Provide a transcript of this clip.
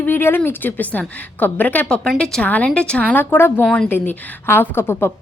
వీడియోలో మీకు చూపిస్తాను. కొబ్బరికాయ పప్పు అంటే చాలా అంటే చాలా కూడా బాగుంటుంది. హాఫ్ కప్పు పప్పు.